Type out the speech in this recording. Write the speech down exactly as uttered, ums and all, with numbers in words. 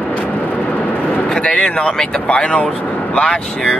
Because they did not make the finals last year.